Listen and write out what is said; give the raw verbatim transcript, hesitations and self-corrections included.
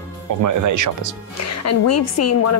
of motivated shoppers. And we've seen one of